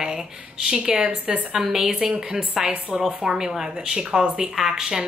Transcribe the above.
She gives this amazing, concise little formula that she calls the Action